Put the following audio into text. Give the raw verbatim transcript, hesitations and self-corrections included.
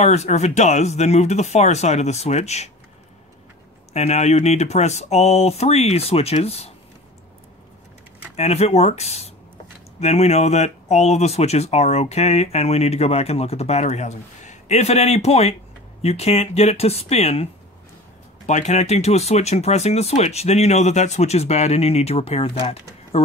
Or if it does, then move to the far side of the switch. And now you would need to press all three switches. And if it works, then we know that all of the switches are okay, and we need to go back and look at the battery housing. If at any point you can't get it to spin by connecting to a switch and pressing the switch, then you know that that switch is bad and you need to repair that.